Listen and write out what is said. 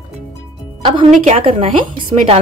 अब हमने क्या करना है, इसमें डालना।